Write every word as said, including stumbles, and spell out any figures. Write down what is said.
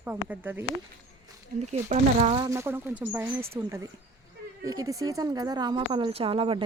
పాము పెద్దది. అందుకే ఎప్పుడన్నా రావాలన్నా కూడా కొంచెం భయం వేస్తూ ఉంటుంది. ఇక ఇది సీజన్ కదా, రామాఫలాలు చాలా పడ్డాయి.